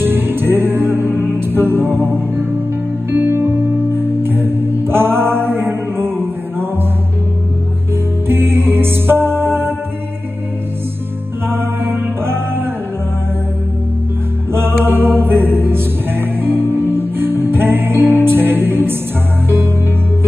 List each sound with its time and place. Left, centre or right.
0.0 s music: right
8.3 s music: right
11.4 s music: right
14.5 s music: right